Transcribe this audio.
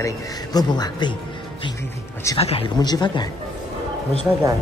Hein? Vamos lá, vem. Vem, vem, vem. Devagar, vamos devagar. Vamos devagar.